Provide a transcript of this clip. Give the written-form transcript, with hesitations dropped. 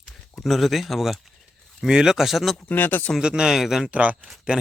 कुठनं रे ते? हा बघा, मेलं कशात ना कुठं नाही आता समजत नाही. त्यांना.